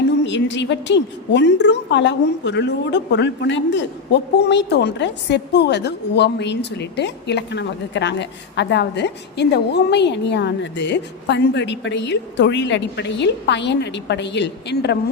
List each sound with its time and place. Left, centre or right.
0.3 s a woman's voice: left